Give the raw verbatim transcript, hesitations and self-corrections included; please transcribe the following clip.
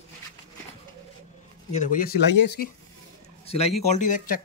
ये देखो, ये सिलाई है इसकी, सिलाई की क्वालिटी देख चेक।